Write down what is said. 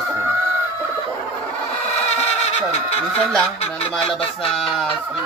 Minsan lang na lumalabas na.